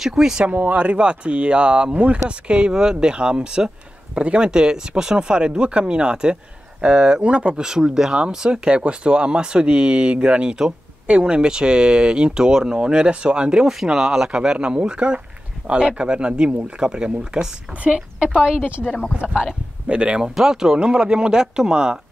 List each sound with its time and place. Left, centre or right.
0.0 s speech: centre
0.5 s speech: right
7.6 s speech: centre
18.8 s speech: centre
19.9 s speech: right
20.2 s speech: centre